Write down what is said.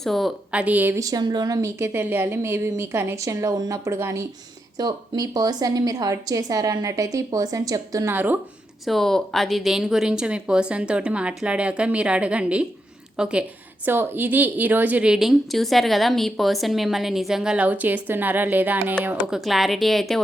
So అది ఏ విషయంలోనో మీకే తెలియాలి. మేబీ మీ కనెక్షన్లో ఉన్నప్పుడు కానీ, సో మీ పర్సన్ని మీరు హర్ట్ చేశారా అన్నట్టయితే ఈ పర్సన్ చెప్తున్నారు. సో అది దేని గురించో మీ పర్సన్ తోటి మాట్లాడాక మీరు అడగండి. ఓకే, సో ఇది ఈరోజు రీడింగ్. చూశారు కదా, మీ పర్సన్ మిమ్మల్ని నిజంగా లవ్ చేస్తున్నారా లేదా అనే ఒక క్లారిటీ అయితే.